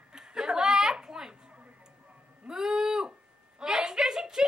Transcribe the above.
Yeah, but you get points. Moo! Dexter's a